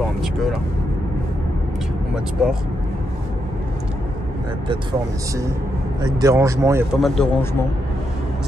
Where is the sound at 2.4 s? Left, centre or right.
Centre.